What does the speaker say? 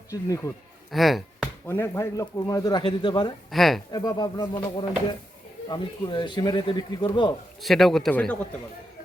নিখুঁত। অনেক ভাই এগুলো কোরবানিতে রাখে দিতে পারে। এবার আপনার মনে করেন যে আমি সিমের রেটে বিক্রি করব, সেটাও করতে পারে। সেটা করতে পারবে।